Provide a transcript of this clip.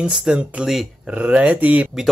Instantly ready. We